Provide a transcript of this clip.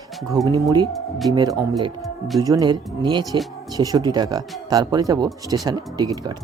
ঘুগনি মুড়ি, ডিমের অমলেট দুজনের নিয়েছে 66 টাকা। তারপরে যাব স্টেশনে টিকিট কাটতে।